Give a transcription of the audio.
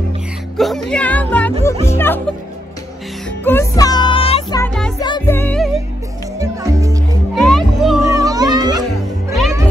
Kumnyama kumhlophe kusasa nasemini.